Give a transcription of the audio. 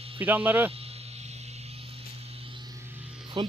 Fidanları.